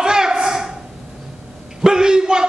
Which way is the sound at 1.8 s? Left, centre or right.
Centre.